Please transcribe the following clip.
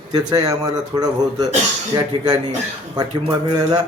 त्याचाही आम्हाला थोडा बहुत या ठिकाणी पाठिंबा मिळाला.